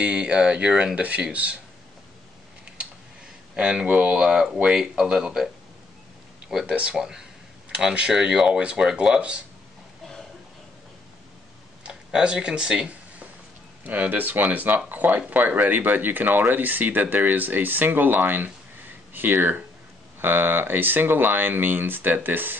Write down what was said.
The urine diffuse. And we'll wait a little bit with this one. I'm sure you always wear gloves. As you can see, this one is not quite ready, but you can already see that there is a single line here. A single line means that this